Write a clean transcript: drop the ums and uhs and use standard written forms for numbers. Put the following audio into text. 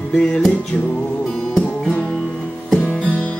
Billy Joe.